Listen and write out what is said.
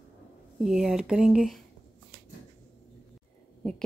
ये ऐड करेंगे।